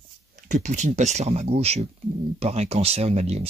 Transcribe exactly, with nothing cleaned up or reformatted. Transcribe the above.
que Poutine passe l'arme à gauche par un cancer, une maladie comme